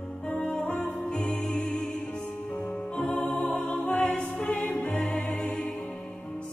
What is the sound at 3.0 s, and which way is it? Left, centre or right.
Music, left.